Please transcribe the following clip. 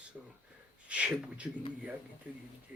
세부적인 이야기들이 이제.